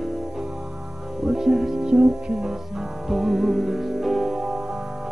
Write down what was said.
We're just jokers and fools.